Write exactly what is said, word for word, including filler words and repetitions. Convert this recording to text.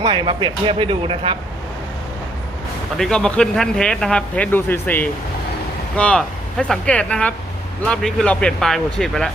ใหม่มาเปรียบเทียบให้ดูนะครับ ตอนนี้ก็มาขึ้นแท่น test นะครับ test ดูซีซี ก็ให้สังเกตนะครับ รอบนี้คือเราเปลี่ยนปลายหัวฉีดไปแล้ว